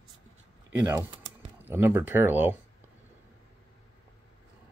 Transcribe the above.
You know, a numbered parallel.